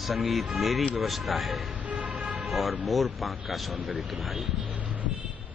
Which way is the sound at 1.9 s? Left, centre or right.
Right.